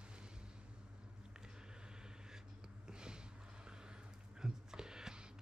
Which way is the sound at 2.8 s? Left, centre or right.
Right.